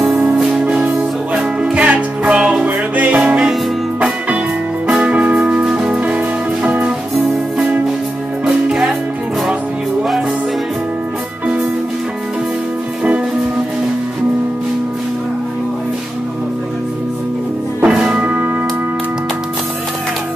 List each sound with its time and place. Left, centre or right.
0.0 s music: centre
4.8 s music: centre
17.8 s music: centre